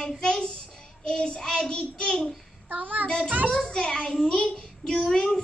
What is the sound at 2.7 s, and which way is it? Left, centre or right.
Speech, right.